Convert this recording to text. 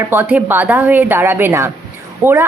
পথে বাধা হয়ে দাঁড়াবে না। ওরা।